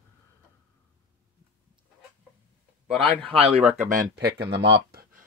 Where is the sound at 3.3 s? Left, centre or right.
Centre; by 4.7 s right.